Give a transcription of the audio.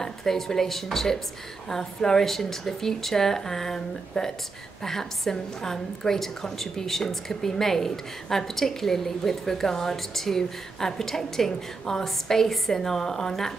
Those relationships flourish into the future, but perhaps some greater contributions could be made, particularly with regard to protecting our space and our natural.